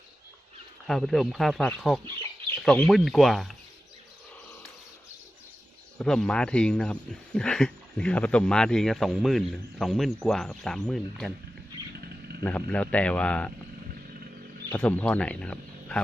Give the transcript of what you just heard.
ค่าผสมค่าฝากคอก20,000กว่า ผสมม้าทิ้งนะครับ นี่ครับผสมม้าทิ้งก็20,000 20,000กว่ากับ30,000กัน นะครับ แล้วแต่ว่า ผสมพ่อไหนนะครับค่า